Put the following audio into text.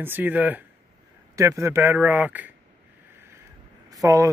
You can see the dip of the bedrock follows.